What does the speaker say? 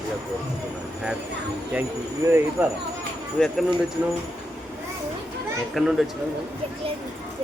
కోరుకుంటున్నాను. Happy, thank you. ఇటారా, నువ్వు ఎక్కడి నుండి వచ్చినావు? ఎక్కడి నుండి వచ్చినావు?